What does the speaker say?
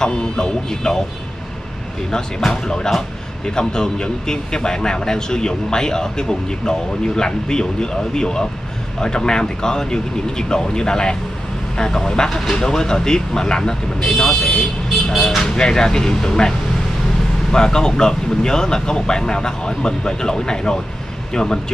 Không đủ nhiệt độ thì nó sẽ báo cái lỗi đó. Thì thông thường những cái bạn nào mà đang sử dụng máy ở cái vùng nhiệt độ như lạnh, ví dụ như ở trong Nam thì có như những nhiệt độ như Đà Lạt, còn ngoài Bắc thì đối với thời tiết mà lạnh thì mình nghĩ nó sẽ gây ra cái hiện tượng này. Và có một đợt thì mình nhớ là có một bạn nào đã hỏi mình về cái lỗi này rồi, nhưng mà mình chưa.